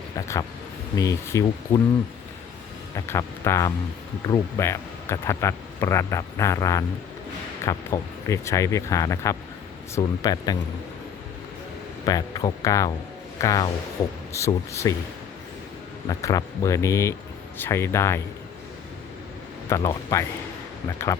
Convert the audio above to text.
นะครับ มีคิ้วคุ้น นะครับตามรูปแบบกระทัดรัดประดับหน้าร้าน ครับผมเรียกใช้เรียกหานะครับ 081 869 9604 นะครับ เบอร์นี้ใช้ได้ ตลอดไป นะครับ